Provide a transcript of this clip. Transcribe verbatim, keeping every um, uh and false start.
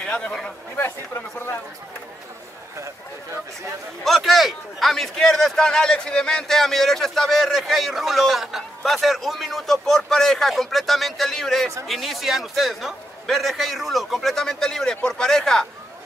Mejor no. Iba a decir, pero mejor la hago. Ok, a mi izquierda están Alex y Demente, a mi derecha está B R G y Rulo. Va a ser un minuto por pareja, completamente libre. Inician ustedes, ¿no? B R G y Rulo, completamente libre, por pareja.